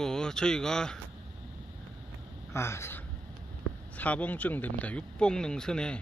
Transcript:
저희가 사봉쯤 됩니다. 육봉 능선에.